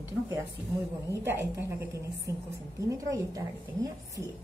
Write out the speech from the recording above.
Nos queda así, muy bonita. Esta es la que tiene 5 centímetros y esta es la que tenía 7.